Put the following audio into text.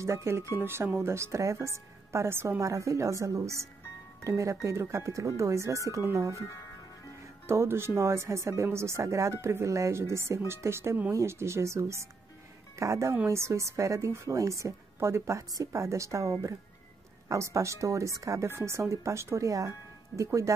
Daquele que nos chamou das trevas para a sua maravilhosa luz. 1 Pedro capítulo 2, versículo 9. Todos nós recebemos o sagrado privilégio de sermos testemunhas de Jesus. Cada um em sua esfera de influência pode participar desta obra. Aos pastores cabe a função de pastorear, de cuidar.